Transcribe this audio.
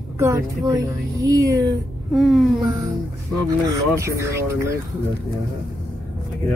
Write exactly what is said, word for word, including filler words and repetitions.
Got for you. सब नहीं, north Indian वाले नहीं पूजा किया है।